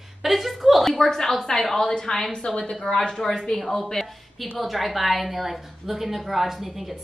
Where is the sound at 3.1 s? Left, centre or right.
Centre.